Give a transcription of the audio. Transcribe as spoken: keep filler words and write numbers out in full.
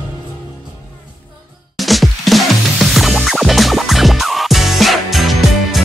(no speech)